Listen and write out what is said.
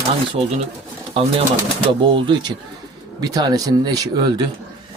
Hangisi olduğunu anlayamadım. Suda boğulduğu için bir tanesinin eşi öldü.